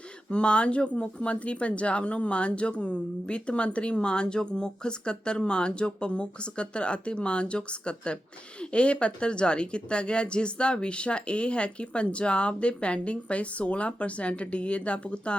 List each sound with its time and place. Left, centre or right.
0.3 s speech: left